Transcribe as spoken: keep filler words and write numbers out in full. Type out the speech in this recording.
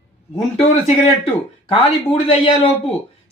Guntur cigarette Kali బూడిదయ్యేలోపు.